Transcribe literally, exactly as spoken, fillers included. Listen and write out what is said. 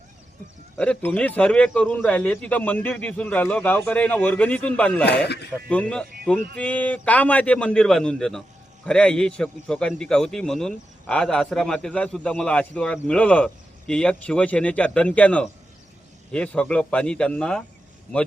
अरे तुम्ही सर्वे करून राहिले, तिथं मंदिर दिसून राहिलं, गावकऱ्यांना वर्गणीतून बांधलं आहे. तुम तुमची काम आहे ते मंदिर बांधून देणं. खऱ्या ही शोक शोकांतिका होती. म्हणून आज आसरा मातेचा सुद्धा मला आशीर्वाद मिळालं की एक शिवसेनेच्या दणक्यानं हे सगळं पाणी त्यांना.